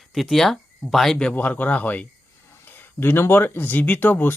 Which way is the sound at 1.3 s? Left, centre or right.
Left.